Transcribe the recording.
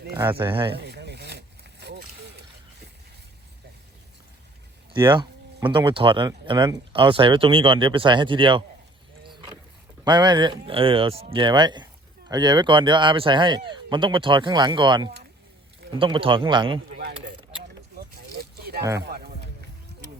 อาใส่ให้ เดี๋ยว มันต้องไปถอดอันนั้น เอาใส่ไว้ตรงนี้ก่อน เดี๋ยวไปใส่ให้ทีเดียว ไม่ไม่เดี๋ยวเออเอาแย่ไว้ เอาแย่ไว้ก่อน เดี๋ยวอาไปใส่ให้ มันต้องไปถอดข้างหลังก่อน มันต้องไปถอดข้างหลัง